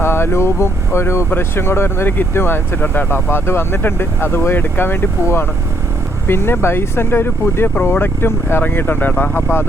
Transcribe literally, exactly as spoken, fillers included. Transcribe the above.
ലൂബും ഒരു ബ്രഷും കൂടെ വരുന്നൊരു കിറ്റ് വാങ്ങിച്ചിട്ടുണ്ട് കേട്ടോ. അപ്പോൾ അത് വന്നിട്ടുണ്ട്, അത് പോയി എടുക്കാൻ വേണ്ടി പോവാണ്. പിന്നെ ബൈസന്റെ ഒരു പുതിയ പ്രോഡക്റ്റും ഇറങ്ങിയിട്ടുണ്ട് കേട്ടോ. അപ്പോൾ അത്.